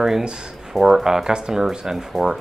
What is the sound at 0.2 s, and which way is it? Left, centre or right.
Speech, right.